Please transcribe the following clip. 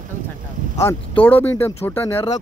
हाँ, तोड़ो भी टाइम छोटा न्यारा।